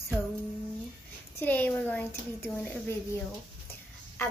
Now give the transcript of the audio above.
So today we're going to be doing a video.